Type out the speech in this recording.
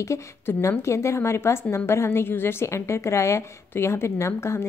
ठीक है, तो नम के अंदर हमारे पास नंबर हमने यूज़र से एंटर कराया है, तो यहाँ पे नम का हमने।